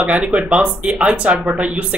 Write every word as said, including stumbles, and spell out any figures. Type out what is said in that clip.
लगानीको advance AI चार्टबाट यो।